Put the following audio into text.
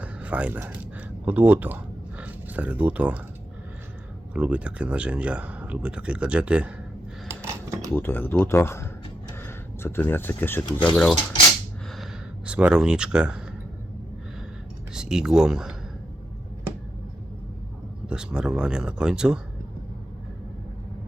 Fajne. No dłuto. Stare dłuto. Lubię takie narzędzia, lubię takie gadżety. Dłuto jak dłuto. Co ten Jacek jeszcze tu zabrał? Smarowniczkę z igłą do smarowania na końcu.